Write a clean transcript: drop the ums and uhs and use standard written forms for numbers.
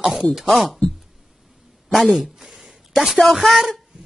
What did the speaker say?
آخوندها. بله، دست آخر.